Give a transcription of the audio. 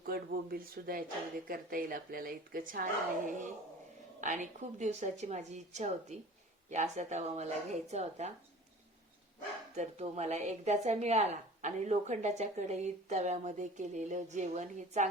सुकट बोंबील सुद्धा याच्यामध्ये करता येईल आपल्याला, इतकं छान आहे हे. आणि खूप दिवसाची माझी इच्छा होती की असा तवा मला घ्यायचा होता, तर तो मला एकदाचा मिळाला. आणि लोखंडाच्या कढईत तव्यामध्ये केलेलं जेवण हे चांगलं.